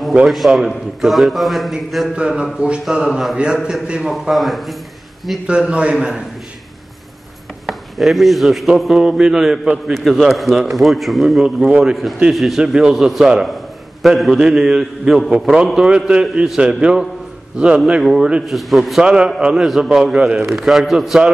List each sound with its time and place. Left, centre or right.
0.3 s speech: centre
2.1 s a man's voice: centre
3.1 s speech: centre
3.8 s a man's voice: centre
4.1 s speech: centre
5.5 s a man's voice: centre
7.6 s a man's voice: centre
19.0 s a man's voice: centre